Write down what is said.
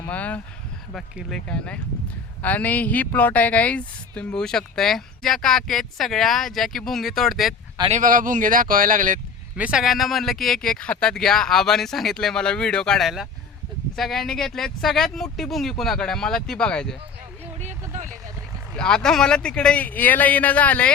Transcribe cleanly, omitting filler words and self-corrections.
मग बाकी लय काय नाही. आणि ही प्लॉट आहे गाईज, तुम्ही बघू शकताय, ज्या काकेत सगळ्या ज्या की भुंगी तोडतेत. आणि बघा, भुंगी दाखवायला लागलेत. मी सगळ्यांना म्हणलं की एक एक हातात घ्या. आबाने सांगितलंय मला व्हिडिओ काढायला. सगळ्यांनी घेतलेत. सगळ्यात मोठी भुंगी कुणाकडे आहे? मला ती बघायची. आता मला तिकडे यायला येणं झालंय.